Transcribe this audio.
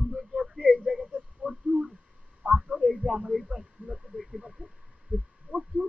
সৌন্দর্য হচ্ছে এই জায়গাতে প্রচুর পাথর, এই যে আমার এই পাশগুলোতে দেখতে পাচ্ছেন যে প্রচুর।